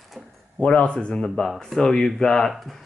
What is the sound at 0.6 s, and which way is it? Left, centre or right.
Speech, left.